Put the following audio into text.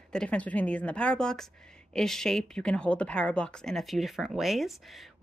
The difference between these and the PowerBlocks is shape. You can hold the PowerBlocks in a few different ways.